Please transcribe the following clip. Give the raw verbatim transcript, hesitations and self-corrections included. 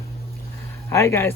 Hi guys!